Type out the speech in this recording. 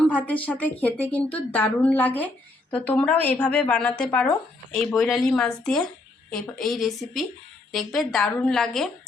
ভাতের সাথে খেতে কিন্তু দারুণ লাগে। তো তোমরাও এভাবে বানাতে পারো এই বৈরালি মাছ দিয়ে এই রেসিপি, দেখবে দারুণ লাগে।